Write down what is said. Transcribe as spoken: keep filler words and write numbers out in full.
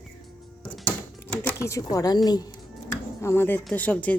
কিন্তু কিছু করার নেই, আমাদের তো সব যে।